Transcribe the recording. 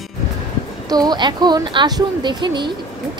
তো এখন আসুন দেখে নিই।